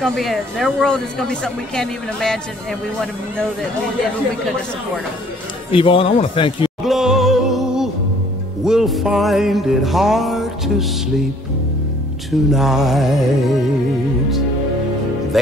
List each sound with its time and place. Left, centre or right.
0.0 s speech: centre
5.7 s speech: left
6.8 s music: centre
8.6 s speech: centre
12.3 s speech: centre